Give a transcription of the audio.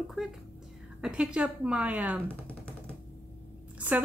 Quick, I picked up my Southern